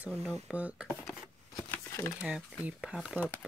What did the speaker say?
Notebook. We have the pop-up.